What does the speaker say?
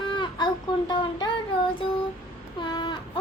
అనుకుంటూ ఉంటా రోజు.